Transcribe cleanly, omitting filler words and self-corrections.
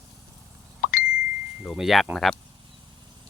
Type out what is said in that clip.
ดูไม่ยากนะครับ